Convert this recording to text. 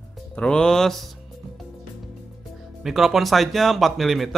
Terus mikrofon side-nya 4 mm.